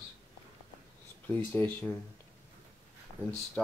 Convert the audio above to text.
Police station, and stop.